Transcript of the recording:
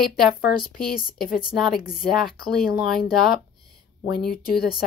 Tape that first piece. If it's not exactly lined up, when you do the